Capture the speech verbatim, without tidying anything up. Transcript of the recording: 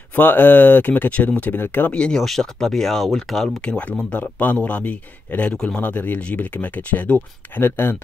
فكما كتشاهدوا متابعينا الكرام، يعني عشاق الطبيعة وال calme، كاين واحد المنظر بانورامي على هذوك المناظر ديال الجبال كما كتشاهدوا. حنا الآن.